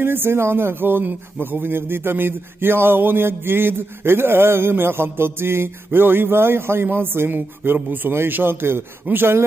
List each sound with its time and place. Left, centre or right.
0.0 s speech: right